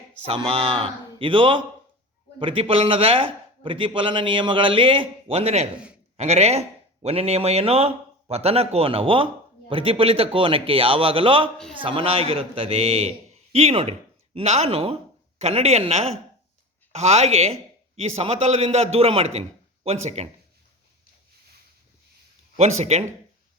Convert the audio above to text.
ಸಮ. ಇದು ಪ್ರತಿಫಲನ ನಿಯಮಗಳಲ್ಲಿ ಒಂದನೇದು. ಹಂಗಾರೆ ಒಂದನೇ ನಿಯಮ ಏನು? ಪತನ ಕೋನವು ಪ್ರತಿಫಲಿತ ಕೋನಕ್ಕೆ ಯಾವಾಗಲೂ ಸಮನಾಗಿರುತ್ತದೆ. ಈಗ ನೋಡ್ರಿ, ನಾನು ಕನ್ನಡಿಯನ್ನು ಹಾಗೆ ಈ ಸಮತಲದಿಂದ ದೂರ ಮಾಡ್ತೀನಿ. ಒಂದು ಸೆಕೆಂಡ್, ಒಂದು ಸೆಕೆಂಡ್.